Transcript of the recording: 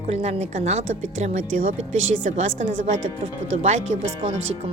Кулінарний канал, то підтримуйте його, підпишіться, будь ласка, не забувайте про вподобайки, обов'язково напишіть.